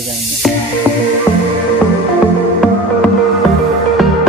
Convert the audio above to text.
जाएंगे।